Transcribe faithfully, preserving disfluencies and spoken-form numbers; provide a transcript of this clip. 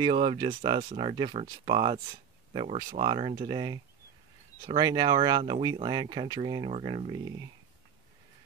Of just us and our different spots that we're slaughtering today. So right now we're out in the wheatland country and we're gonna be